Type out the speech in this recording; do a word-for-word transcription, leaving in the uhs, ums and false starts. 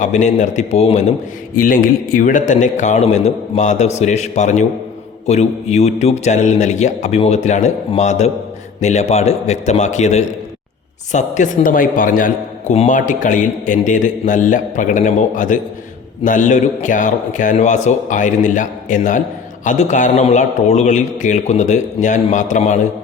അഭിനയം നിർത്തി പോവുമെന്നും ഇല്ലെങ്കിൽ ഇവിടെ തന്നെ കാണുമെന്നും മാധവ് സുരേഷ് പറഞ്ഞു. ഒരു യൂട്യൂബ് ചാനലിന് നൽകിയ അഭിമുഖത്തിലാണ് മാധവ് നിലപാട് വ്യക്തമാക്കിയത്. സത്യസന്ധമായി പറഞ്ഞാൽ കുമ്മാട്ടിക്കളിയിൽ എന്റേത് നല്ല പ്രകടനമോ അത് നല്ലൊരു ക്യാൻവാസോ ആയിരുന്നില്ല. എന്നാൽ അതു കാരണമുള്ള ട്രോളുകളിൽ കേൾക്കുന്നത് ഞാൻ മാത്രമാണ്.